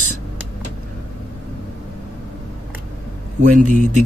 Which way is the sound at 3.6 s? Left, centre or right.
Right.